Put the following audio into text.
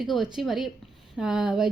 వచ్చి మరి.